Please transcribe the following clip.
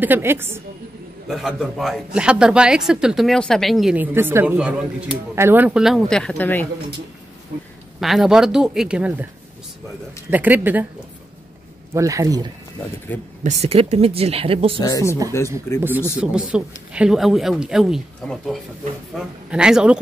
كام X؟ ده لحد 4 X. لحد 4 X ب 370 جنيه. تسلم إيدك. برضه ألوان كتير برضه. ألوانه كلها متاحة. تمام. معانا برضو إيه الجمال ده؟ بص بقى ده. ده كريب ده ولا حرير؟ لا ده كريب. بس كريب مدي الحرير. بص بص من تحت. ده اسمه كريب نص بص بصوا القمر. بصوا، حلو قوي قوي قوي. خامة تحفة تحفة. أنا عايزه أقول لكم.